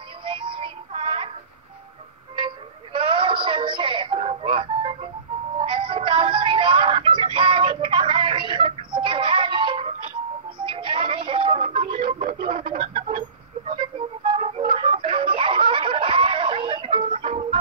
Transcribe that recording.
Your way, sweetheart. Go, chair. And sit down, sweetheart. It's an Annie. Come, Annie. Skip Annie. Skip Annie. Annie.